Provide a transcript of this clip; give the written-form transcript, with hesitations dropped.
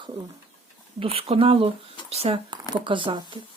Досконало все показати.